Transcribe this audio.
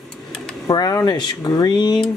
Brownish green.